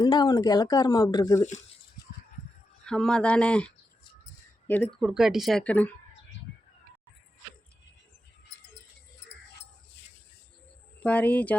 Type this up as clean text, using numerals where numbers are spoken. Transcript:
அவனுக்கு இலக்காரமாக அப்படி இருக்குது. அம்மா தானே, எதுக்கு கொடுக்காட்டி சேக்கணும் பாரி.